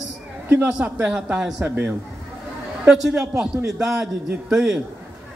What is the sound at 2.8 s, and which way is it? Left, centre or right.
A woman's voice, centre.